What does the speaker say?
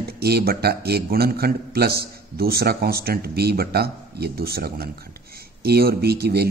ए बटा एक गुणनखंड प्लस दूसरा कांस्टेंट बी बटा ये दूसरा गुणनखंड। ए और बी की वैल्यू।